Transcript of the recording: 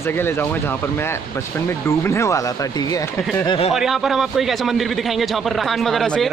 जगह ले जाऊंगा जहाँ पर मैं बचपन में डूबने वाला था, ठीक है। और यहाँ पर हम आपको एक ऐसा मंदिर भी दिखाएंगे जहाँ पर राजस्थान वगैरह से।